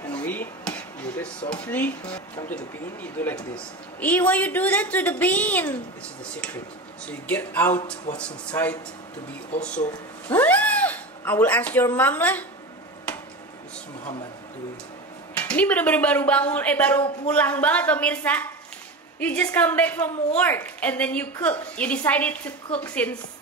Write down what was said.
And we do this softly. Come to the bean, you do like this. Ih, why you do that to the bean? This is the secret. So you get out what's inside to be also. Ah, I will ask your mom lah. This is Muhammad doing. Ini bener-bener baru bangun, eh, baru pulang banget, pemirsa. You just come back from work and then you cook. You decided to cook since